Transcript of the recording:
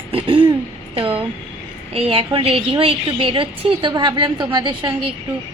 তো এই এখন রেডি হয়ে একটু বেরোচ্ছি, তো ভাবলাম তোমাদের সঙ্গে একটু।